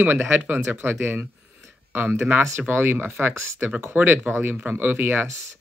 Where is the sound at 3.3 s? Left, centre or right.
Right.